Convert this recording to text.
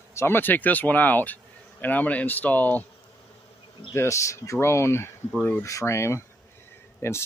So I'm going to take this one out and I'm going to install this drone brood frame.